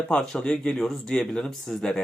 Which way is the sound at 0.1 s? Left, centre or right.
Centre.